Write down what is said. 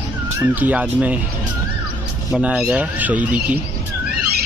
उनकी याद में बनाया गया है, शहीदी की।